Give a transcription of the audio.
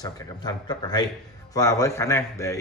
Sound card âm thanh rất là hay và với khả năng để.